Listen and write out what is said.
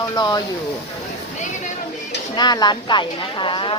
เรารออยู่ หน้าร้านไก่นะคะ